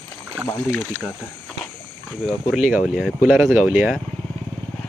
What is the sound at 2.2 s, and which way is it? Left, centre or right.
Speech, centre.